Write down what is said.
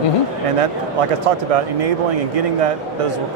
And that, like I talked about, enabling and getting those